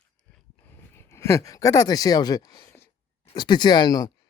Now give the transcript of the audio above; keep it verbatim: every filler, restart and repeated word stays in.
Хе, кататися я вже спеціально.